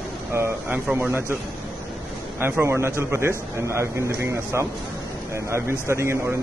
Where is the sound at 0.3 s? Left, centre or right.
Right.